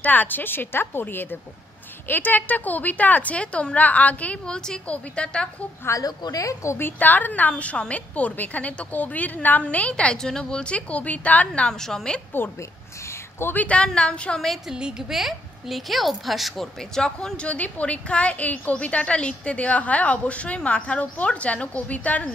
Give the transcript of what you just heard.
আছে সেটা পড়িয়ে দেব। এটা একটা কবিতা আছে, তোমরা আগেই বলছি কবিতাটা খুব ভালো করে কবিতার নাম সমেত পড়বে। এখানে তো কবির নাম নেই, তাই জন্য বলছি কবিতার নাম সমেত পড়বে। কবিতার নাম সমেত লিখবে, লিখে অভ্যাস করবে। যখন যদি পরীক্ষায় এই কবিতাটা লিখতে দেওয়া হয়, অবশ্যই মাথার ওপর যেন কবিতার